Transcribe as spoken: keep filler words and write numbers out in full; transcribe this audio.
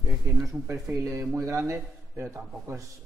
Es decir, no es un perfil eh, muy grande, pero tampoco es.